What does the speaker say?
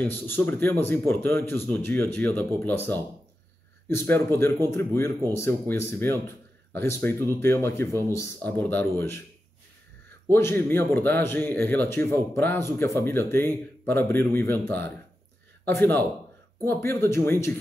Sobre temas importantes no dia a dia da população. Espero poder contribuir com o seu conhecimento a respeito do tema que vamos abordar hoje. Hoje, minha abordagem é relativa ao prazo que a família tem para abrir um inventário. Afinal, com a perda de um ente